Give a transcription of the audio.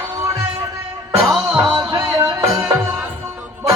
ಆಶಯ.